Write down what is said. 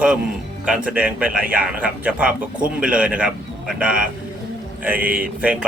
พิ่มการแสดงไปหลายอย่างนะครับเจ้าภาพก็คุ้มไปเลยนะครับบรรดา ไอ้แฟนคลับ